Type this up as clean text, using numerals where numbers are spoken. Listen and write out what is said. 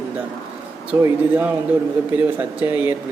இருந்தார். ஸோ இதுதான் வந்து ஒரு மிகப்பெரிய ஒரு சர்ச்சையை ஏற்படுத்தி.